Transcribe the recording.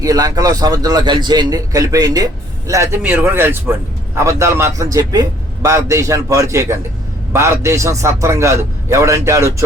ఈ లంకలో సముద్రంలో కలిపేయండి, లేకపోతే మీరు కూడా కలిసిపోండి. అబద్ధాలు మాత్రం చెప్పి భారతదేశాన్ని పాడు చేయకండి. భారతదేశం సత్రం కాదు, ఎవడంటే ఆడు.